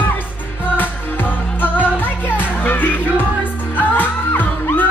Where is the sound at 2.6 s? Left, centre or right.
Left.